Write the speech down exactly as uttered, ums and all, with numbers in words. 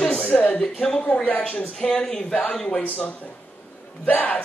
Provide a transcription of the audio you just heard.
Just said that chemical reactions can evaluate something. That